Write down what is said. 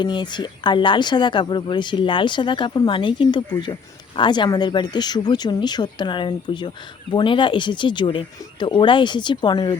নিয়েছি আর লাল সাদা কাপড় পরেছি। লাল সাদা কাপড় মানেই কিন্তু পুজো। আজ আমাদের বাড়িতে শুভ চুন্নি সত্যনারায়ণ পুজো। বোনেরা এসেছে জোরে, তো ওরা এসেছে 15।